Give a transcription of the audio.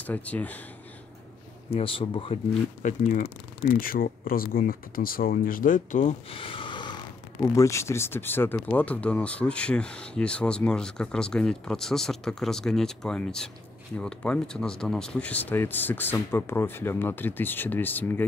Кстати, и особых от нее ничего разгонных потенциалов не ждать, то у B450 платы в данном случае есть возможность как разгонять процессор, так и разгонять память. И вот память у нас в данном случае стоит с XMP профилем на 3200 МГц.